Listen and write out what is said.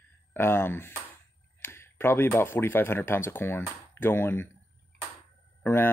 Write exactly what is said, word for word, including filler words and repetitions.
Um, probably about forty-five hundred pounds of corn going around.